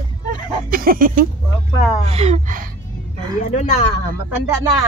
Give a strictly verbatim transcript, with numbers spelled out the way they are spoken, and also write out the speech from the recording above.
Wapa. Kaya ano na, matanda na.